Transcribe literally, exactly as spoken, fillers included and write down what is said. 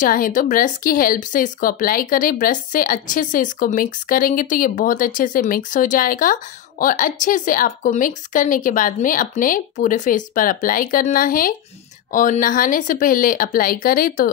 चाहें तो ब्रश की हेल्प से इसको अप्लाई करें। ब्रश से अच्छे से इसको मिक्स करेंगे तो ये बहुत अच्छे से मिक्स हो जाएगा। और अच्छे से आपको मिक्स करने के बाद में अपने पूरे फेस पर अप्लाई करना है और नहाने से पहले अप्लाई करें तो।